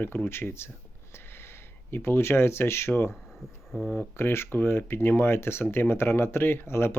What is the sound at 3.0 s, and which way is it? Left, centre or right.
Speech, centre.